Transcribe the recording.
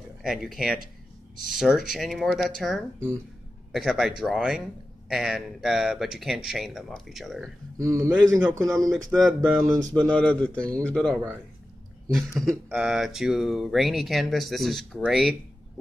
And you can't search anymore that turn, except by drawing, and but you can chain them off each other. Amazing how Konami makes that balance, but not other things, but alright. To Rainy Canvas, this is great.